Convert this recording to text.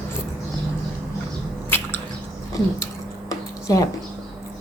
แซ่บ